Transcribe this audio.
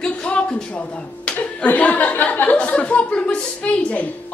Good car control, though. Now, what's the problem with speeding?